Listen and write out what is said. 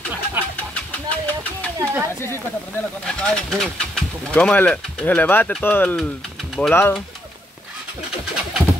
Así sí cuesta prenderla cuando se cae. ¿Cómo se le bate todo el volado?